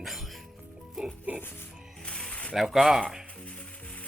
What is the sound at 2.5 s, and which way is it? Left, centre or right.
Speech, centre.